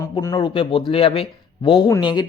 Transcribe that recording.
সম্পূর্ণরূপে বদলে যাবে। বহু নেগেটিভ।